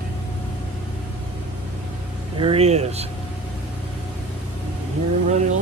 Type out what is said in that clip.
There he is. You can hear him running.